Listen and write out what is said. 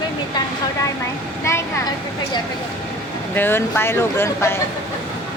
ไม่มีตังค์เขาได้ไหม ได้ค่ะ ขยับขยับ เดินไปลูกเดินไป